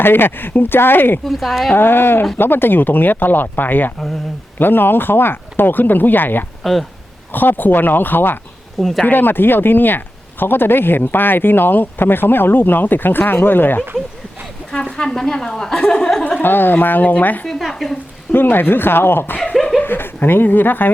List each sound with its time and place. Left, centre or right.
0.0 s speech: left
1.2 s a woman's voice: centre
1.7 s speech: left
6.6 s speech: centre
7.3 s speech: left
8.8 s a woman's voice: centre
9.0 s speech: left
14.7 s speech: centre
16.4 s speech: left
17.4 s speech: centre
18.3 s speech: left